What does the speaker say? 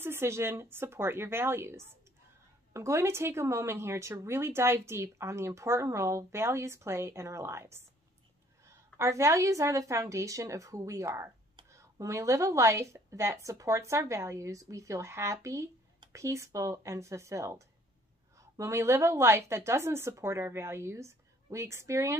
Decision support your values? I'm going to take a moment here to really dive deep on the important role values play in our lives. Our values are the foundation of who we are. When we live a life that supports our values, we feel happy, peaceful, and fulfilled. When we live a life that doesn't support our values, we experience